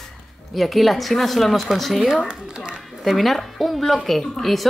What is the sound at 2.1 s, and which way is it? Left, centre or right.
Speech, right.